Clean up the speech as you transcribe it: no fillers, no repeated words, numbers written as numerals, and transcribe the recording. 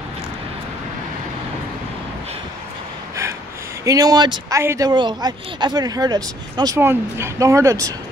You know what? I hate the world. I couldn't hurt it. Don't spawn. Don't hurt it.